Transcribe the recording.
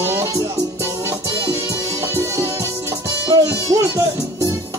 El fuerte.